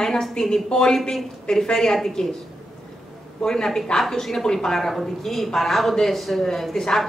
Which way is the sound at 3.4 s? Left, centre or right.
Centre.